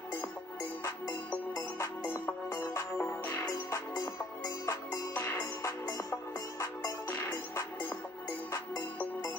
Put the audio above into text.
(no speech)